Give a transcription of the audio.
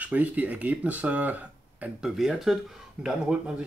Sprich, die Ergebnisse bewertet und dann holt man sich